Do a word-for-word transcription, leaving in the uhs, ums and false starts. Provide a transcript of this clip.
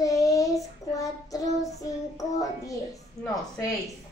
Tres, cuatro, cinco, diez. No, seis.